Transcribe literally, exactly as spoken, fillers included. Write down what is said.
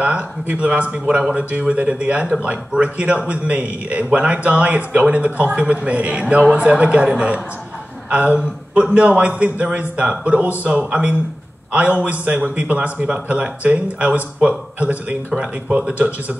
That. And people have asked me what I want to do with it at the end. I'm like, brick it up with me. When I die, it's going in the coffin with me. No one's ever getting it. Um, but no, I think there is that. But also, I mean, I always say when people ask me about collecting, I always quote, politically incorrectly quote the Duchess of